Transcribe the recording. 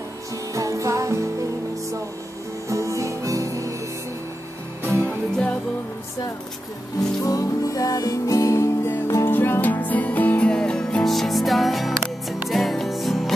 She had fire in her soul. It was easy to see how the devil himself could pull out of me. There were drums in the air as she started to dance.